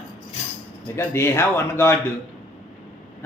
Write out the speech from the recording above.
Because they have one God.